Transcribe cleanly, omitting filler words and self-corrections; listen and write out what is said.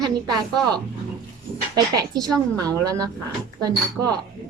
ธนิตาก็ ไปแปะที่ช่องเมาส์แล้วนะคะ ตอนนี้ก็